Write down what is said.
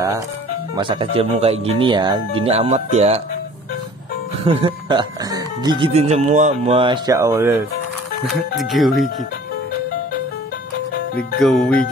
Masa kecilmu kayak gini ya, gini amat ya. Gigitin semua, masya Allah. Digigit. Digigit.